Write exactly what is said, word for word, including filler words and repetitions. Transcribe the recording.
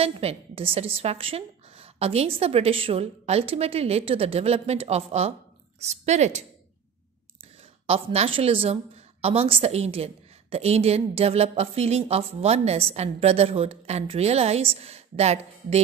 Resentment, dissatisfaction against the British rule ultimately led to the development of a spirit of nationalism amongst the Indian. The Indian developed a feeling of oneness and brotherhood and realized that they